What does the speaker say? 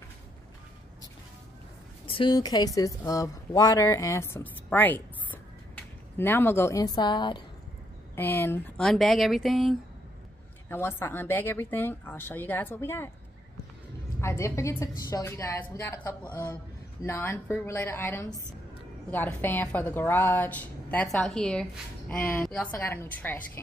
2 cases of water and some Sprites. Now I'm gonna go inside and unbag everything. And once I unbag everything, I'll show you guys what we got. I did forget to show you guys, we got a couple of non-fruit related items. We got a fan for the garage, that's out here. And we also got a new trash can.